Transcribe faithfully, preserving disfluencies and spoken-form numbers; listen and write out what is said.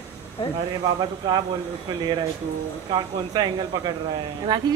अरे बाबा, तू क्या बोल, उसको ले रहा है तू? का कौन सा एंगल पकड़ रहा है? राखी।